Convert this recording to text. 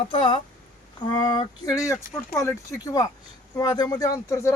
आता केळी एक्सपोर्ट क्वालिटीची किंवा वाद्यामध्ये अंतर जर.